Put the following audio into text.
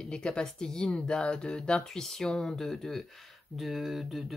Les capacités yin d'intuition, de